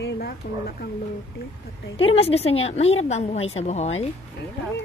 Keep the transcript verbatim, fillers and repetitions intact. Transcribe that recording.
Na kung wala kang lote, patay. Pero mas gusto niya, mahirap ba ang buhay sa Bohol? Hirap.